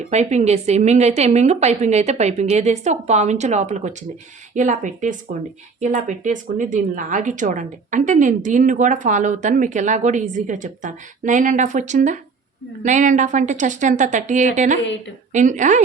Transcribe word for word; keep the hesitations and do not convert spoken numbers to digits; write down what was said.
Piping వేస్తే hemming అయితే hemming, piping అయితే పైపింగ్, ఏది వేస్తే ఒక పావించు లోపలికి వచ్చింది. ఇలా పెట్టేసుకోండి. ఇలా పెట్టేసుకుని దీన్ని లాగి చూడండి. అంటే నేను దీన్ని కూడా ఫాలో అవుతాను, మీకు ఎలా కూడా ఈజీగా చెప్తాను. Nine and half వచ్చిందా? Nine and half అంటే చెస్ట్ ఎంత? థర్టీ ఎయిటేనా? ఎయిట్.